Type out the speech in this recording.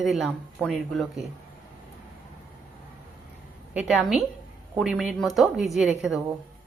দিলাম পনিরগুলোকে। এটা আমি 20 মিনিট মতো ভিজিয়ে রেখে দেবো।